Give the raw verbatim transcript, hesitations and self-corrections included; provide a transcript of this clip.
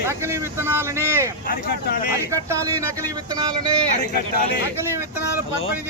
నకిలీ విత్తనాలని అరికట్టాలి. అరికట్టాలి. నకిలీ విత్తనాలని అరికట్టాలి. నకిలీ విత్తనాలు పంపిణీ.